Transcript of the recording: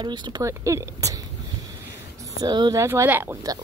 Batteries to put in it. So that's why that one's out.